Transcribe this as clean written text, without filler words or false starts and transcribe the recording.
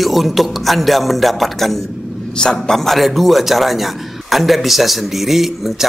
Untuk Anda mendapatkan satpam ada dua caranya. Anda bisa sendiri mencari.